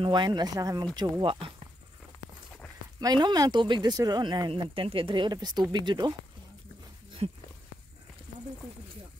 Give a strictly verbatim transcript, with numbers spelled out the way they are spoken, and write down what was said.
Wine na sila kay magjowa. Mainom ang tubig dito ron. Ay, nagtent kay diri oh, dapis tubig jud oh.